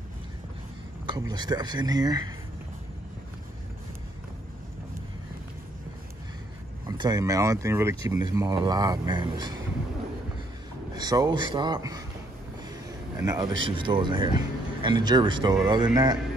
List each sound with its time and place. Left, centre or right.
1.0 s speech: centre
6.9 s speech: centre
11.0 s speech: centre
13.2 s speech: centre